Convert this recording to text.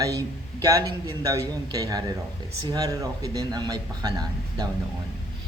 Ay galing din daw yun kay Harry Roque. Si Harry Roque din ang may pakana daw noon.